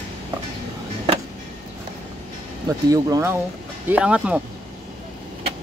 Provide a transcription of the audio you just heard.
Matiyog lang na, oh. Iangat mo.